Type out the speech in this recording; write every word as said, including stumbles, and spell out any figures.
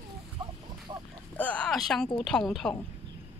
啊，香菇痛痛。